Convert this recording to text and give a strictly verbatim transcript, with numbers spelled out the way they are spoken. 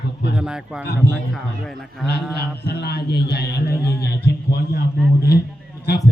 พี่ทนายความกับนักข่าวด้วยนะครั หลายอย่าง บ ศาลาใหญ่ๆอะไรใหญ่ๆฉันขอยาโมเด้อครับ.